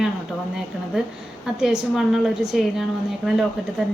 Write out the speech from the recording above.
കേട്ടോ വന്നേക്കണത്. അത്യാവശ്യം വണ്ണുള്ളൊരു ചെയിനാണ് വന്നേക്കണത്. ലോക്കറ്റ് തന്നെ.